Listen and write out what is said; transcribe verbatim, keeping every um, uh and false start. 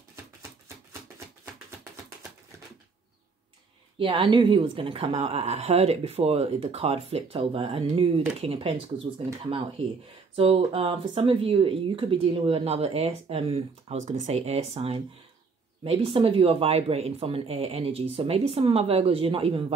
Yeah, I knew he was gonna come out. I, I heard it before the card flipped over. I knew the King of Pentacles was gonna come out here. So uh, for some of you, you could be dealing with another air, um, I was gonna say air sign. Maybe some of you are vibrating from an air energy. So maybe some of my Virgos, you're not even